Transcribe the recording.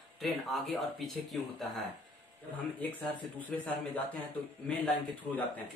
Train आगे और पीछे क्यों होता है? जब हम एक शहर से दूसरे शहर में जाते हैं तो मेन लाइन के थ्रू जाते हैं।